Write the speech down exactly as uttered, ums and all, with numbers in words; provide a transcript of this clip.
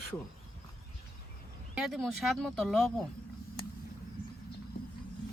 রসুন দিয়ে দিব স্বাদ মতো লবণ।